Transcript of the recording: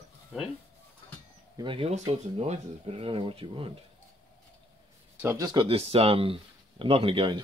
Hey? You're making all sorts of noises, but I don't know what you want. So I've just got this, I'm not going to go into